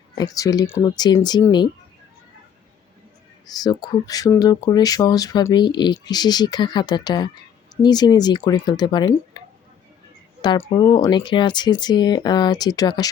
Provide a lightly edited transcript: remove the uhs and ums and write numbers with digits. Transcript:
Actually কোনো changing নেই। So খুব সুন্দর করে সহজভাবেই এই কৃষি শিক্ষা খাতাটা নিজে নিজেই করে ফেলতে পারেন। তারপরও অনেকের আছে যে চিত্র আঁকা।